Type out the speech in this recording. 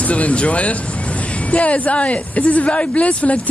Still enjoy it? Yes, it is a very blissful activity.